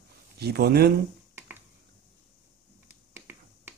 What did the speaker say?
2번은.